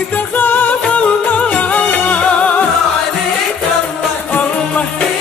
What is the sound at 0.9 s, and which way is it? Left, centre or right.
Music, left.